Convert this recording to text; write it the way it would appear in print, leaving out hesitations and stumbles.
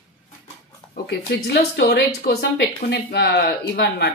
Okay, fridge లో storage కోసం పెట్టుకునే ఇవన్నమాట.